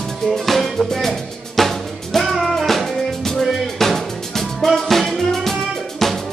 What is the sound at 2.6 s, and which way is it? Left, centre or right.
Music, centre.